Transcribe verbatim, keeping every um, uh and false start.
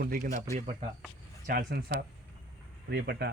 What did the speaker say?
കൊണ്ടിരിക്കുന്ന പ്രിയപ്പെട്ട ചാൾസൺ സാർ, പ്രിയപ്പെട്ട.